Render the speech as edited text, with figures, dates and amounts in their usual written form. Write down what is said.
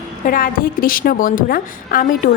রাধে কৃষ্ণ বন্ধুরা, আমি।